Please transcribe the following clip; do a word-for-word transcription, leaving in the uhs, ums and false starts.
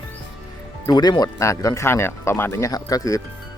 ดูได้หมดอ่าอยู่ด้านข้างเนี่ยประมาณอย่างเงี้ยครับก็คือ